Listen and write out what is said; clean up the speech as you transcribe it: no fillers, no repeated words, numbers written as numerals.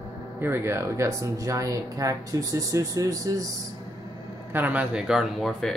Here we go. We got some giant cactuses. Kind of reminds me of Garden Warfare.